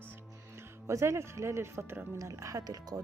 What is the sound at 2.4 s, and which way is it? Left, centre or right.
Speech, right.